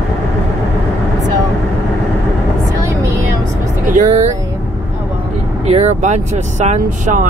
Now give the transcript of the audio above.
So, silly me, I was supposed to go the other way. Oh well. You're a bunch of sunshine.